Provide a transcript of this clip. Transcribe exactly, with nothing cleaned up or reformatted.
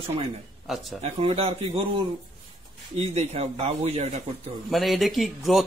সময় নেয়। আচ্ছা, এখন ওটা আর কি গরুর ই দেখা ভাব হয়ে যায়, ওটা করতে হবে। মানে এটা কি গ্রোথ?